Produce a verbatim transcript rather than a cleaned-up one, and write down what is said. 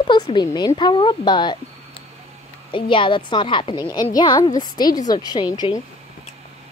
Supposed to be main power up, but yeah, that's not happening. And yeah, the stages are changing.